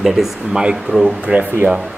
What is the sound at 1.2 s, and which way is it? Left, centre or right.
Speech, right.